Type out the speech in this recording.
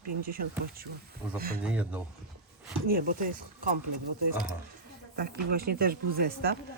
50 płaciłam. No zapewne jedną. Nie, bo to jest komplet, bo to jest taki właśnie też był zestaw.